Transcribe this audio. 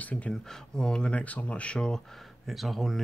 Thinking, oh, Linux, I'm not sure, it's a whole new